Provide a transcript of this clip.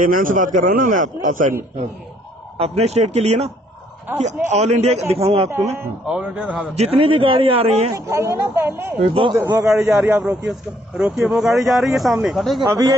Ma'am से बात कर रहा हूँ ना मैं, आप साइड में अपने स्टेट के लिए ना, कि ऑल इंडिया दिखाऊं आपको मैं। ऑल इंडिया जितनी भी गाड़ी आ रही है, वो गाड़ी जा रही है, आप रोकिए उसको, रोकिए, वो गाड़ी जा रही है सामने अभी।